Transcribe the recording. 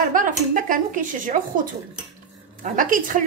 راه فين ما كانوا كيشجعوا خوتهم، ما كيتخلوا.